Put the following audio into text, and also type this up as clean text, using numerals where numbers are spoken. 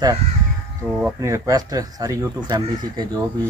है। तो अपनी रिक्वेस्ट सारी यूट्यूब फैमिली थी कि जो भी।